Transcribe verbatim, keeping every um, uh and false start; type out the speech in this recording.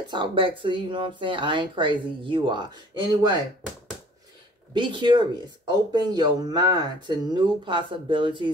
Talk back to you, you know what I'm saying? I ain't crazy, you are. Anyway, be curious. Open your mind to new possibilities.